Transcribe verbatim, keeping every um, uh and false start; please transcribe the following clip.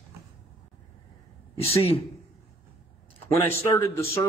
You see, when I started the sermon,